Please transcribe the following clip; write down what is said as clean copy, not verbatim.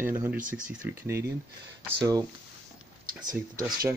And 163 Canadian. So let's take the dust jacket.